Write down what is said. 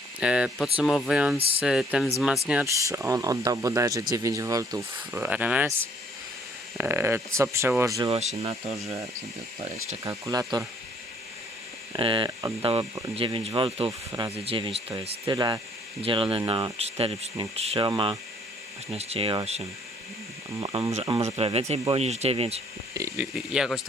Podsumowując ten wzmacniacz, on oddał bodajże 9 V RMS, co przełożyło się na to, że sobie odpalę jeszcze kalkulator. Oddało 9 V razy 9 to jest tyle, dzielone na 4,3 ohma, 18,8. A może trochę więcej było niż 9? Jakoś.